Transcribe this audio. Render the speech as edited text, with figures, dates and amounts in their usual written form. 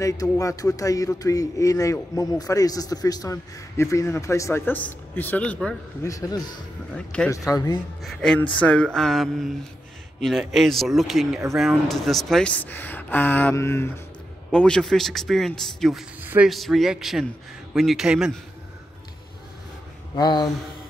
Nei tō wā tuatahi i roto i ēnei momo whare? Is this the first time you've been in a place like this? Yes, it is, bro. Yes, it is. Okay. First time here. And so, you know, as looking around this place, what was your first experience, your first reaction when you came in?